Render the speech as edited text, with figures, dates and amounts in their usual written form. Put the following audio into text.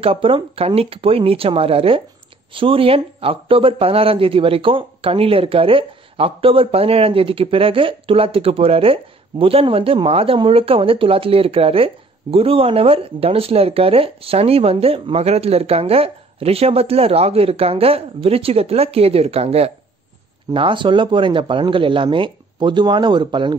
அப்புறம் கன்னிக்கு போய் நீச்சமாறாரு. சூரியன் அக்டோபர் 16ஆம் தேதி வரைக்கும் கன்னியில இருக்காரு. அக்டோபர் 17ஆம் தேதிக்கு பிறகு துலாத்துக்கு போறாரு. புதன் வந்து மாதம் முழுக்க வந்து துலாத்திலே இருக்கிறாரு. குருவானவர் தனுசுல இருக்காரு. சனி வந்து மகரத்துல இருக்காங்க. ரிஷபத்துல ராகு இருக்காங்க. விருச்சிகத்துல கேது இருக்காங்க. நான் சொல்ல போற இந்த பலன்கள் எல்லாமே பொதுவான ஒரு பலன்.